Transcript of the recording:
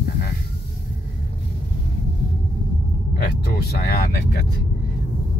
Aha. E, tu sam ja nekad.